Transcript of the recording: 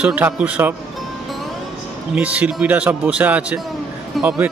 ঠাকুর সব মৃৎশিল্পীরা সব বসে আছে।